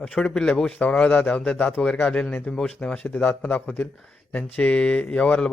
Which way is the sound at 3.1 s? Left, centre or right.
Left.